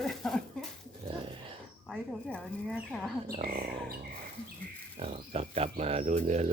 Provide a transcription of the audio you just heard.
ไปแถวๆนี้ค่ะ อ๋อ ก็กลับมารู้เนื้อ